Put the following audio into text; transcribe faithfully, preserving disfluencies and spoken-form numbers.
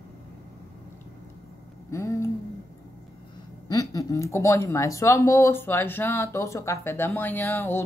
Hum. Hum, hum, hum. Ficou bom demais. Seu almoço, sua janta, ou seu café da manhã, ou